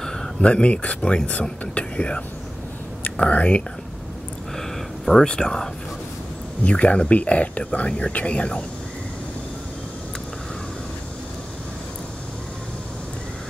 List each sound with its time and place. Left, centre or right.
0.0 s speech: centre
4.6 s a sound: centre
5.3 s speech: centre
6.6 s speech: left